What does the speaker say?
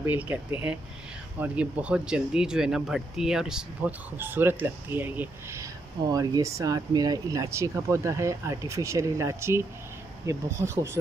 Bell कहते हैं और ये बहुत जल्दी जो है ना बढ़ती है और इस बहुत खूबसूरत लगती है ये। और ये साथ मेरा इलायची का पौधा है, आर्टिफिशियल इलायची, ये बहुत खूबसूरत।